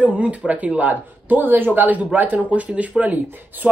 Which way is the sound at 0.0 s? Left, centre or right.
Right.